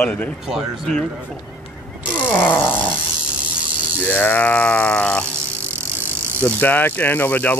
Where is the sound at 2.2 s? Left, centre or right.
Left.